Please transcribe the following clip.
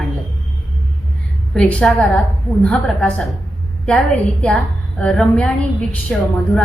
आणलं. प्रेक्षागारात पुन्हा प्रकाश आला. त्यावेळी त्या रम्याणी वीक्ष्य मधुरा.